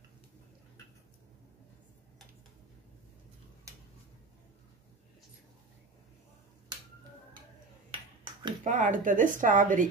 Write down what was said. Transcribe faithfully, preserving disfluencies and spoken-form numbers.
இப்போ அடுத்தது ஸ்ட்ராபெரி.